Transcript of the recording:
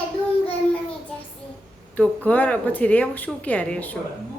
ડુંગર મની જશે. તો ઘર પછી રહેશું ક્યાં રહેશું?